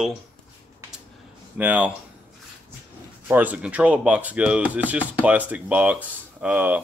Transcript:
Now, as far as the controller box goes, it's just a plastic box.